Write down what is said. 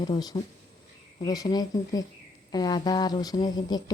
রসুনের কিন্তু আদা আর রসুনের কিন্তু একটু।